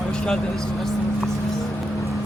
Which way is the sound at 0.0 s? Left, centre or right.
Centre.